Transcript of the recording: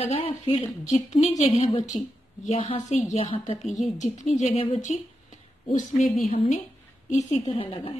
लगाया। फिर जितनी जगह बची यहाँ से यहाँ तक, ये जितनी जगह बची उसमें भी हमने इसी तरह लगाया।